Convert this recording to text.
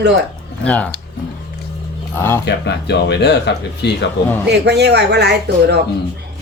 โลด เอา แคปหน้าจอไว้เด้อครับ FC ครับผม เลขพ่อใหญ่ไหวว่าหลายตัวดอก อืม